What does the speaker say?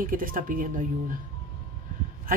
Que te está pidiendo ayuda.